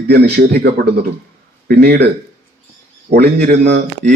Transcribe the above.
വിദ്യ നിഷേധിക്കപ്പെടുന്നതും പിന്നീട് ഒളിഞ്ഞിരുന്ന് ഈ